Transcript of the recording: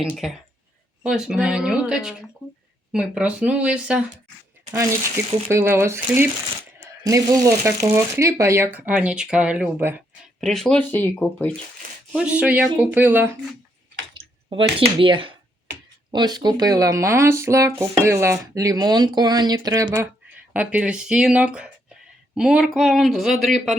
Ось моя Анюточка. Ми проснулися. Анічки купила ось хліб. Не було такого хліба, як Анічка любить. Прийшлося їй купити. Ось що я купила в АТБ. Ось купила масло, купила лимонку, Ані треба, апельсинок, морква он задрипана.